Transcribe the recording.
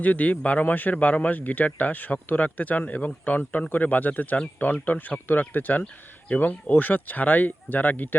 যদি 12 মাসের 12 মাস গিটারটা শক্ত রাখতে চান এবং টন টন করে বাজাতে চান, টন টন শক্ত রাখতে চান এবং ঔষধ ছাড়াই যারা গিটার।